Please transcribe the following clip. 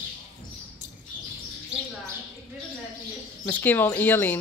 Heel lang, ik wit it net iens. Miskien wol in jier lyn.